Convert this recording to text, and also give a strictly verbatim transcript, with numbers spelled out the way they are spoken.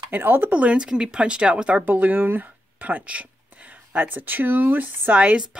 And all the balloons can be punched out with our balloon punch. That's a two size